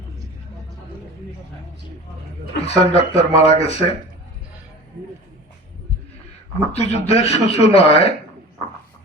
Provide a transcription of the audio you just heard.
Hasan doctor মারা গেছে। মুক্তিযুদ্ধের সূচনায়।